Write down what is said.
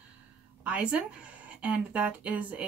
Eisen, and that is